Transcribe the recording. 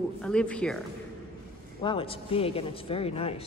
Live here. Wow, it's big and it's very nice.